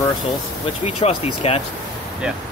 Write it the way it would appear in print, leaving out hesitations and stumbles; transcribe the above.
Universals, which we trust these cats. Yeah.